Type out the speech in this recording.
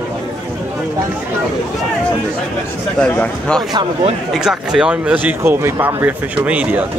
There we go. Camera boy. Exactly, I'm, as you call me, Banbury Official Media.